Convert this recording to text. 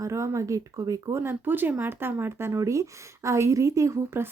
ಆರಾಮಾಗಿ ಇಟ್ಕೋಬೇಕು. ನಾನು ಪೂಜೆ ಮಾಡ್ತಾ ಮಾಡ್ತಾ ನೋಡಿ ಈ ರೀತಿ ಹೂ.